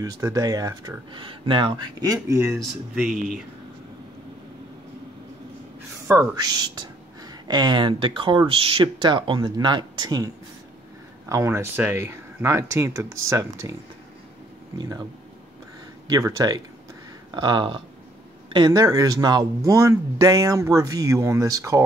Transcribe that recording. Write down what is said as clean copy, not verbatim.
The day after. Now, it is the 1st, and the cards shipped out on the 19th. I want to say 19th or the 17th, you know, give or take. And there is not one damn review on this card.